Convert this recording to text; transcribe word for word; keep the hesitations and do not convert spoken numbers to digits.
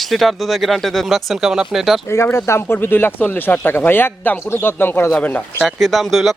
Litre দুধের guarantee রাখছেন কেমন আপনি এটার? এই গাভিটার দাম পড়বে দুই লাখ চল্লিশ হাজার টাকা ভাই, একদম কোনো দরদাম করা যাবে না। একই দাম দুই লাখ।